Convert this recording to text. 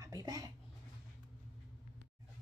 I'll be back.